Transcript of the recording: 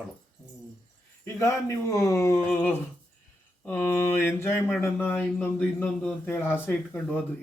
ಈಗ ನೀವು ಎಂಜಾಯ್ ಮಾಡೋಣ, ಇನ್ನೊಂದು ಇನ್ನೊಂದು ಅಂತ ಹೇಳಿ ಆಸೆ ಇಟ್ಕೊಂಡು ಹೋದ್ರಿ.